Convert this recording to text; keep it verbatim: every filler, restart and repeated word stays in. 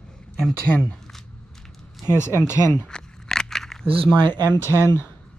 M ten. Here's M ten. This is my M ten.